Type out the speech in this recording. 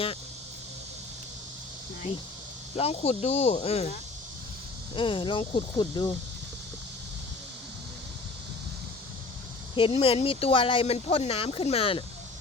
ไหน ลองขุดดู เออ เออ ลองขุดขุดดู เห็นเหมือนมีตัวอะไรมันพ่นน้ำขึ้นมาน่ะ